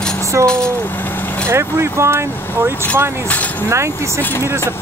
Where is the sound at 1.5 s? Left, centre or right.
Right.